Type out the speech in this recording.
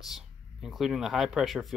Including the high-pressure fuel.